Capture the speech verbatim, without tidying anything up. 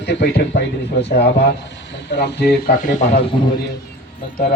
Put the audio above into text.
ते पैठण पाहिजे आबा, नंतर आमचे काकडे महाराज गुरुवर्य, नंतर.